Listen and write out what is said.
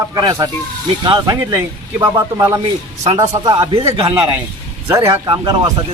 करण्यासाठी मी काल सांगितले की बाबा, तुम्हाला मी संडासाचा अभिलेख घालणार आहे. जर ह्या कामगार वासातील.